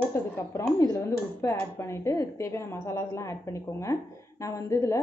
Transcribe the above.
போட்டதுக்கப்புறம் இதில் வந்து உப்பு ஆட் பண்ணிவிட்டு இதுக்கு தேவையான மசாலாஸ்லாம் ஆட் பண்ணிக்கோங்க. நான் வந்து இதில்